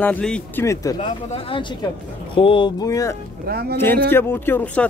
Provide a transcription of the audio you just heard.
Balandligi 2 metr. Labidan ancha katta. Xo'p, bunga tentga, bo'tga ruxsat.